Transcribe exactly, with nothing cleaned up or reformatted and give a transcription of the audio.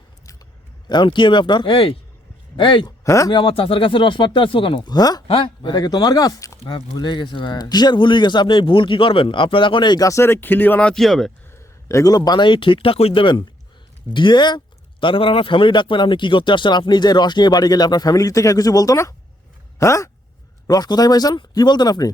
এখন কি হবে আপনার? এই এই, হ্যাঁ? তুমি আমার চাচার কাছে রস পাড়তে আসছো কেন? হ্যাঁ। হ্যাঁ, এটা কি তোমার গাছ? ভাই, ভুলে গেছে ভাই। কিসের ভুল হয়ে গেছে? আপনি এই ভুল কি করবেন? আপনার এখন এই গাছের এই খিলি বানাতে হবে, এগুলো বানাই ঠিকঠাক করে দেবেন, দিয়ে তারপর আপনার ফ্যামিলি ডাকবেন। আপনি কি করতে আসছেন? আপনি যে রস নিয়ে বাড়ি গেলে আপনার ফ্যামিলি থেকে কিছু বলতো না? হ্যাঁ, রস কোথায় পাইছেন কি বলতেন আপনি?